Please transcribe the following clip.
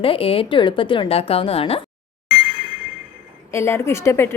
ഏറ്റവും എളുപ്പത്തിൽ ഉണ്ടാക്കാവുന്നതാണ്. എല്ലാവർക്കും ഇഷ്ടപ്പെട്ടിട്ടുണ്ടെങ്കിൽ.